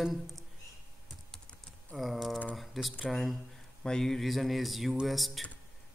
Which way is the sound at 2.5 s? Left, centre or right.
Centre.